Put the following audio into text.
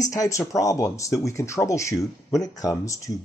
These types of problems that we can troubleshoot when it comes to